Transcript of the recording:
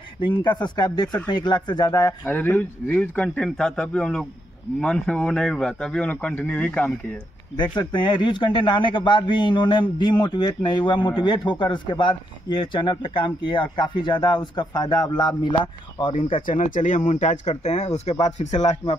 लेकिन इनका सब्सक्राइब देख सकते हैं 1 लाख से ज़्यादा है। अरे र्यूज कंटेंट था तभी हम लोग मन में वो नहीं हुआ, तभी हम लोग कंटिन्यू ही काम किए। देख सकते हैं रीच कंटेंट आने के बाद भी इन्होंने डीमोटिवेट नहीं हुआ, मोटिवेट होकर उसके बाद ये चैनल पे काम किए और काफ़ी ज़्यादा उसका फ़ायदा लाभ मिला। और इनका चैनल चलिए हम मोनेटाइज करते हैं, उसके बाद फिर से लास्ट में।